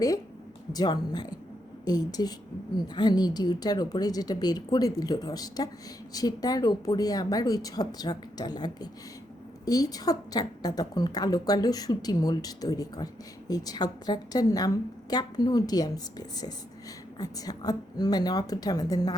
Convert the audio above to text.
জন্মায়। এই যে হানিডিউটার ওপরে যেটা বের করে দিল রসটা, সেটার ওপরে আবার ওই ছত্রাকটা লাগে। এই ছত্রাকটা তখন কালো কালো শুটি মোল্ড তৈরি করে। এই ছত্রাকটার নাম ক্যাপনোডিয়াম স্পেসেস। আচ্ছা, মানে অতটা আমাদের না।